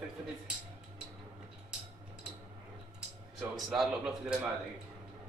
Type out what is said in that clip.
Ik het niet. Zo over straat loopt, loopt iedereen maar, denk ik.